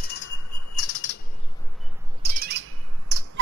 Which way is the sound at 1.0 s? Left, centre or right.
Left.